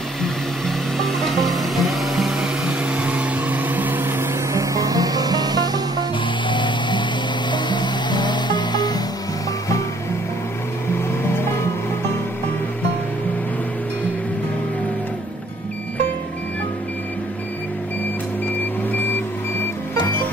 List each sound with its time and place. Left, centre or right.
0.2 s music: centre; by 4.3 s right
4.6 s music: right
20.0 s music: left